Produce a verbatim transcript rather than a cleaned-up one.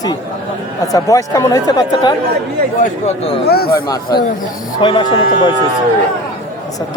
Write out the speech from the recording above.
আচ্ছা, বয়স কেমন হয়েছে বাচ্চাটার? বয়স কত? ছয় মাস হয়। ছয় মাসের মতো বয়স হয়েছে। আচ্ছা।